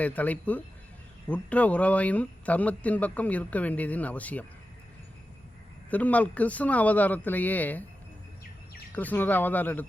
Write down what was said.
தலைப்பு உற்ற உறவாயினும் தர்மத்தின் பக்கம் இருக்க வேண்டியதின் அவசியம். திருமால் கிருஷ்ண அவதாரத்திலேயே கிருஷ்ணர் அவதாரம்.